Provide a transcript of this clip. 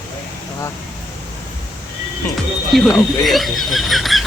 હા.